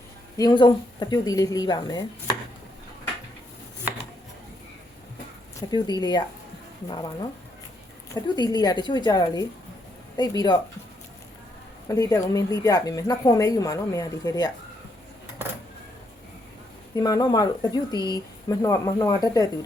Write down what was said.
ရင်းဆုံးတပြုတ်သီးလေးလှီးပါမယ်။တပြုတ်သီးလေးကဒီမှာပါနော်။တပြုတ်သီးလှီးရတချို့ကြတော့လေတိတ်ပြီးတော့မလှီးတဲ့ဦးမင်းလှီးပြပေးမယ်။နှစ်ခွန်ပဲယူမှာနော်မင်းကဒီထဲတည်းကဒီမှာတော့မတို့တပြုတ်သီးမနှွာတတ်တဲ့သူ။